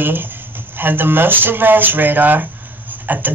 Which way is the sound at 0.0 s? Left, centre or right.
Right.